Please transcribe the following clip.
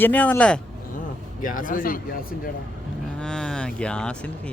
തന്നെയാണല്ലേ? ഗ്യാസ് വഴി, ഗ്യാസിന്റെ. ആ, ഗ്യാസിന്റെ.